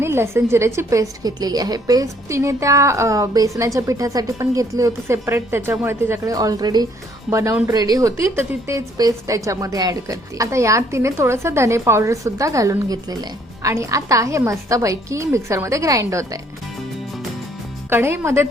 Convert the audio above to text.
आणि लसूण जिऱ्याची पेस्ट घेतलेली आहे. पेस्ट तिने त्या बेसनाच्या पिठासाठी पण घेतली होती सेपरेट, त्याच्यामुळे तिच्याकडे ऑलरेडी बनवून रेडी होती, तर ती तेच पेस्ट त्याच्यामध्ये ॲड करते. आता यात तिने थोडंसं धने पावडर सुद्धा घालून घेतलेलं आहे आणि आता हे मस्तपैकी मिक्सरमध्ये ग्राइंड होत आहे. कढईमध्ये.